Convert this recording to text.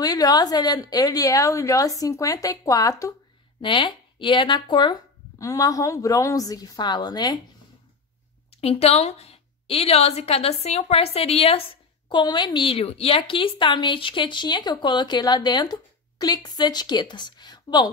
O Ilhose, ele é o Ilhose 54, né? E é na cor marrom bronze que fala, né? Então, Ilhose Cadacinho, parcerias com o Emílio. E aqui está a minha etiquetinha que eu coloquei lá dentro, Cliques Etiquetas. Bom,